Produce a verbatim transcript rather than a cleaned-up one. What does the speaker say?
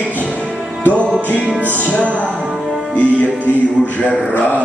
До кінця, і який уже раз.